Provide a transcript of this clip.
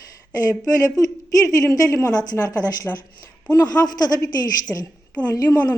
Böyle bu bir dilim de limon atın arkadaşlar. Bunu haftada bir değiştirin. Bunun limonun.